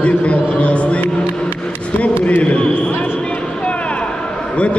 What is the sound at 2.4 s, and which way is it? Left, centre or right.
Speech, left.